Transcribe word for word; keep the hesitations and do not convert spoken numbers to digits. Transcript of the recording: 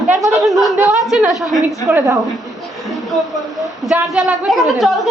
এর মধ্যে একটু নুন দেওয়া আছে না, সব মিক্স করে দাও, যার যা লাগবে তুলে নেবে। জল।